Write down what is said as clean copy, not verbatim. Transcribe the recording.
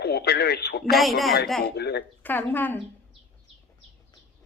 คู่ไปเลย สูตร ได้ เก่าสูตรใหม่ ได้ คู่ไปเลย ค่ะลุงพันธุ์